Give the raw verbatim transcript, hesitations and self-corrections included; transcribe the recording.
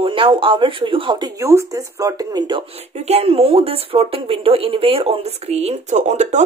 Now I will show you how to use this floating window. You can move this floating window anywhere on the screen. So on the top